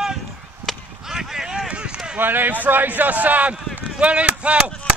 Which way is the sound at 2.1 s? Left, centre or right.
Right.